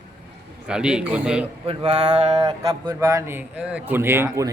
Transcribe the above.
กาลี กุนเฮง เปิ้นว่ากำเปิ้นว่านี่ กุนเฮง กุน